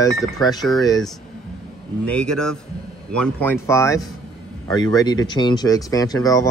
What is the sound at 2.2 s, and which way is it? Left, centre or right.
Speech, right.